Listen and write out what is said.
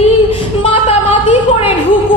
মাতামাতি করে ঢুকু।